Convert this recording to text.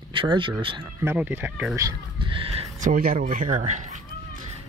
Treasures, metal detectors. So we got over here.